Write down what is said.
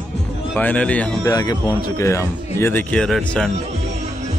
Finally यहाँ पे आके पहुंच चुके हैं हम। ये देखिए रेड सैंड।